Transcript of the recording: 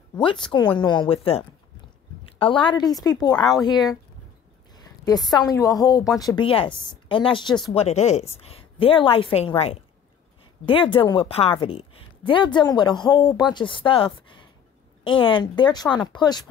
What's going on with them? A lot of these people are out here, they're selling you a whole bunch of BS. And that's just what it is. Their life ain't right. They're dealing with poverty. They're dealing with a whole bunch of stuff. And they're trying to push